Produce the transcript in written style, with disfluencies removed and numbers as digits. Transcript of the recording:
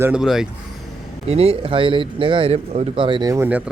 ഇതാണ് ബ്രായി. ഇനി ഹൈലൈറ്റിന്റെ കാര്യം അവർ പറയുന്നതിന് മുന്നേ എത്ര